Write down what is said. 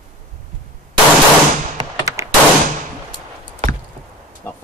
About